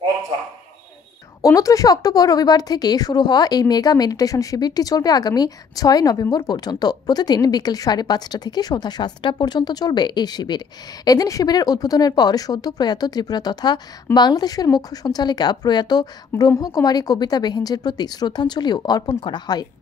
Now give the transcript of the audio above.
29শে October রবিবার থেকে শুরু হওয়া এই মেগা মেডিটেশন শিবিরটি চলবে আগামী 6 নভেম্বর পর্যন্ত। প্রতিদিন বিকেল 5:30 থেকে সন্ধ্যা 7টা পর্যন্ত চলবে এই শিবির। এদিন শিবিরের উদ্বোধনের পর সদ্য প্রয়াত ত্রিপুরা তথা বাংলাদেশের মুখ্য সঞ্চালিকা প্রয়াত ব্রহ্মকুমারী কবিতা বেহেনজির প্রতি শ্রদ্ধাঞ্জলিও অর্পণ করা হয়।